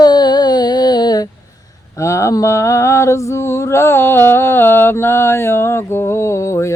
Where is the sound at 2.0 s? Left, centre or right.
Left.